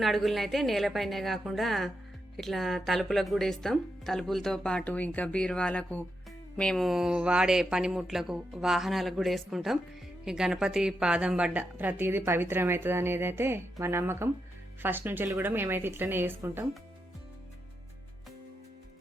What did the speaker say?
అడుగులనైతే నేలపైనే కాకుండా ఇట్లా తలుపులకు కూడా వేస్తాం. తలుపులతో పాటు ఇంకా బీరువాలకు, మేము వాడే పనిముట్లకు, వాహనాలకు కూడా వేసుకుంటాం. ఈ గణపతి పాదం పడ్డ ప్రతిదీ పవిత్రమవుతుంది అనేది అయితే మా నమ్మకం. ఫస్ట్ నుంచి కూడా మేమైతే ఇట్లనే వేసుకుంటాం.